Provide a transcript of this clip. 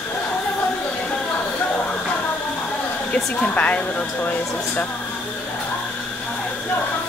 I guess you can buy little toys or stuff.